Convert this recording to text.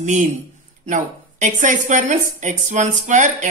Mean. Now xi square means x1 square,